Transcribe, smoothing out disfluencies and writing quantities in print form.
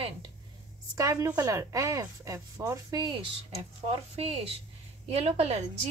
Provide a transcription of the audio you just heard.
Sky blue color, F, F for fish, F for fish. Yellow color, G.